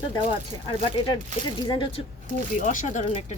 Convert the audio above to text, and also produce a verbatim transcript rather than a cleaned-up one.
দেওয়া আছে। আর বাট এটা এটা ডিজাইনটা হচ্ছে খুবই অসাধারণ একটা।